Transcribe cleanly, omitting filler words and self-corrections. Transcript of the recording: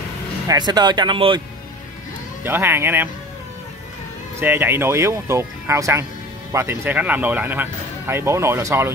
Exciter 150 chở hàng nha anh em. Xe chạy nồi yếu, tuột hao xăng, qua tìm xe Khánh làm nồi lại nè ha. Thay bố nồi là so luôn.